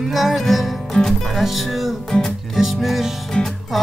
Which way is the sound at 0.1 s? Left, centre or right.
Centre.